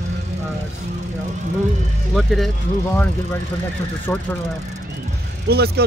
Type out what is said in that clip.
You know, look at it, move on, and get ready for the next one. It's a short turnaround. Well, let's go.